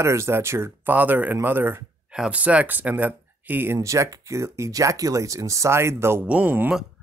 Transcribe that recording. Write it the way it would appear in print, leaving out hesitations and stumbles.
That your father and mother have sex and that he ejaculates inside the womb.